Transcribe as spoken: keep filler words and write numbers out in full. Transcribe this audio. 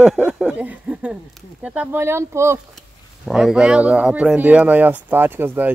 Porque tá molhando pouco. Aí, galera, aprendendo aí as táticas da